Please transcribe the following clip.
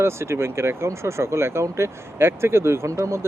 City ব্যাংকের account সহ সকল অ্যাকাউন্টে 1 থেকে 2 ঘন্টার মধ্যে।